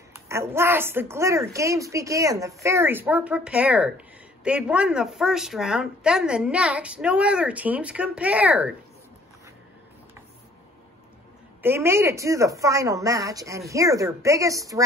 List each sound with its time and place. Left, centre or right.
0.3 s a woman's voice: centre
11.6 s a woman's voice: centre